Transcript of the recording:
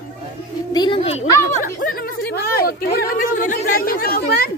Di lang kay wala naman sila makuot. Kay wala naman sila plato kauban.